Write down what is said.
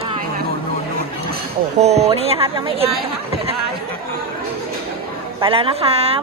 โอ้โห นี่นะครับยังไม่อิ่ม ไปแล้วนะคะ